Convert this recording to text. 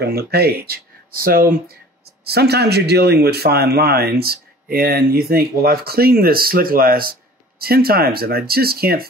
On the page. So sometimes you're dealing with fine lines and you think, well, I've cleaned this Slickglass 10 times and I just can't